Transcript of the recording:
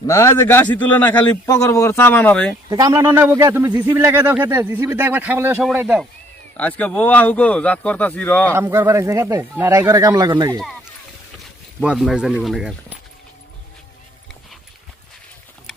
না, যে গাছই তুলে না, খালি পকর পকর চা বানারে। তো কামলা ননাবো কে? তুমি জিসিবি লাগাই দাও খেতে, জিসিবি একবার খাবলে সব উড়াই দাও। আজকে বউ আহুকো জাত করতাছি র। কাম করবার আছে খেতে না রাই করে কামলা কর নাকি? বদমাইশ জানি কোন।